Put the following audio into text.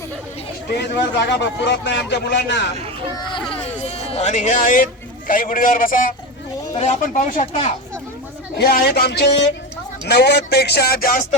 स्टेजवर जागा पुरत नाही आमच्या मुलांना. आणि हे आहेत काही गुडघ्यावर बसा. तरी आपण पाहू शकता, हे आहेत आमचे 90 पेक्षा जास्त.